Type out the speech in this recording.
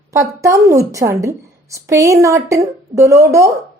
10ஆம் நூற்றாண்டில் ஸ்பெயின் நாட்டின் டொலோடோ